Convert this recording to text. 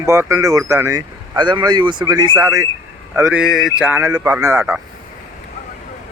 Important കൊടുത്താണ്. അത് നമ്മൾ യൂസുഫ് അലി സാറ് അവർ ചാനലിൽ പറഞ്ഞതാട്ടോ.